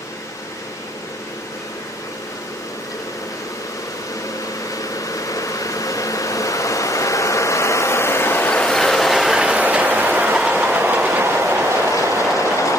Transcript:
(no speech)